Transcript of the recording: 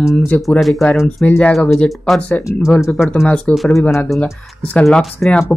मुझे पूरा रिक्वायरमेंट्स मिल जाएगा विजिट और वॉलपेपर, तो मैं उसके ऊपर भी बना दूंगा। इसका लॉक स्क्रीन आपको।